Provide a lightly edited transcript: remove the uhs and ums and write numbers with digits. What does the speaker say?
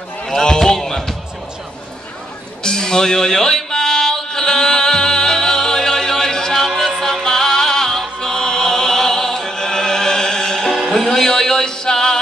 Volkman. Oy oy oy Malkele, oy oy oy Shabbos Amalko. Oy oy oy oy.